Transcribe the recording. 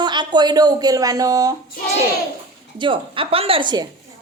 આ કોયડો ઉકેલવાનો છે. જો, આ 15 છે.